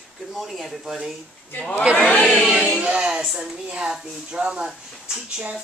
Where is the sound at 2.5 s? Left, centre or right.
Centre.